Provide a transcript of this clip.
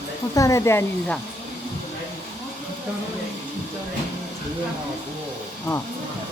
부산에 대한 인상. 부산은 진짜 너무 조용하고.